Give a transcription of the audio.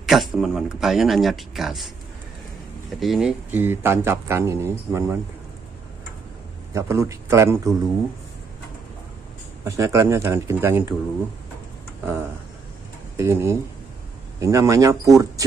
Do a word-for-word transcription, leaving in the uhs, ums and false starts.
Gas teman-teman, kebanyakan hanya digas. Jadi ini ditancapkan ini teman-teman, nggak perlu diklem dulu, maksudnya klemnya jangan dikencangin dulu. Nah, ini ini namanya purge.